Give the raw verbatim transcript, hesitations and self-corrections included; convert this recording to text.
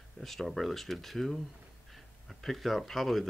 That strawberry looks good too. I picked out probably the